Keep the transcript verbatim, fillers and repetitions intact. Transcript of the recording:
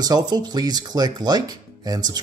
Was helpful, please click like and subscribe.